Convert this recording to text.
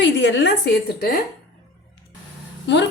இது எல்லாம் சேர்த்துட்டு முறுக்கு.